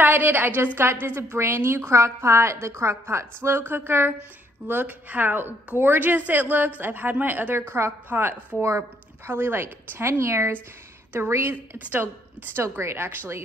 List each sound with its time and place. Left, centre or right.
0.0 s a woman's voice: right
8.5 s speech: right
9.3 s a woman's voice: right
11.5 s a woman's voice: right
12.5 s a woman's voice: right